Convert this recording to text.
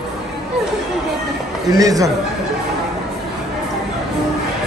Illusion.